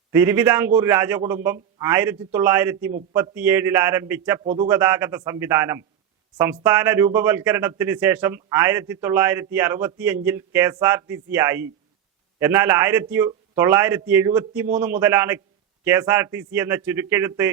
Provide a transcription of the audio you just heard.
തിരുവിതാംകൂർ രാജകുടുംബം 1937-ൽ ആരംഭിച്ച പൊതുഗതാഗത സംവിധാനം സംസ്ഥാന രൂപവൽക്കരണത്തിന് ശേഷം 1965-ൽ KSRTC ആയി. എന്നാൽ 1973 മുതലാണ് KSRTC എന്ന ചുരുക്കെഴുത്ത്.